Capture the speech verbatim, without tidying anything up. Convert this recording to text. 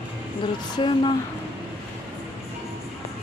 Драцена.